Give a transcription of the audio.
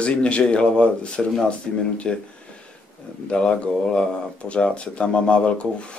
Mrzí mě, že Jihlava v 17. minutě dala gól a pořád se tam má velkou